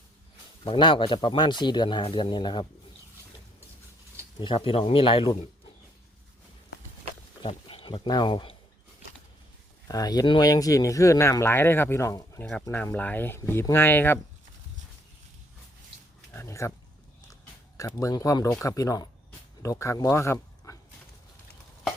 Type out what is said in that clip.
บักนาวก็จะประมาณ4 เดือน5 เดือนนี่แหละครับ นี่ครับพี่น้องมีหลายรุ่น ครับบักนาว เห็นหน่วยยังซี่นี่คือน้ำไหลายเลยครับพี่น้องนี่ครับน้ำไหลายบีบง่ายครับ อันนี้ครับ ครับเบิ่งความดกครับพี่น้อง ดกคักบ่ครับ